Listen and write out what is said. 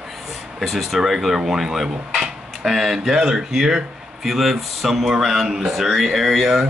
It's just a regular warning label. And yeah, they're here. If you live somewhere around the Missouri area,